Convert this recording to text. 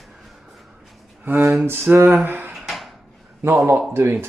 And not a lot doing